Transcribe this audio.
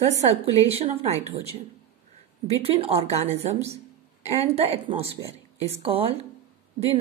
The circulation of nitrogen between organisms and the atmosphere is called the